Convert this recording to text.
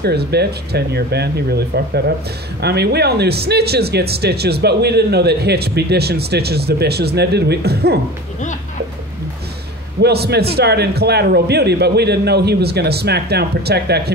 Bitch, 10-year ban. He really fucked that up. I mean, we all knew snitches get stitches, but we didn't know that Hitch be dishing stitches to bishes, now did we? Will Smith starred in Collateral Beauty, but we didn't know he was going to smack down, protect that.